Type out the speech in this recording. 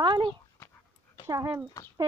Nih.